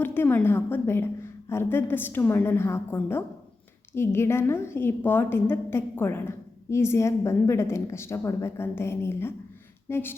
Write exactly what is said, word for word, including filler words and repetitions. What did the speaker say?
ಪೂರ್ತಿ ಮಣ್ಣು ಹಾಕೋದು ಬೇಡ, ಅರ್ಧದಷ್ಟು ಮಣ್ಣನ್ನು ಹಾಕ್ಕೊಂಡು ಈ ಗಿಡನ ಈ ಪಾಟಿಂದ ತೆಕ್ಕೊಳ್ಳೋಣ. ಈಸಿಯಾಗಿ ಬಂದುಬಿಡುತ್ತೆ, ಏನು ಕಷ್ಟಪಡಬೇಕಂತ ಏನಿಲ್ಲ. ನೆಕ್ಸ್ಟ್.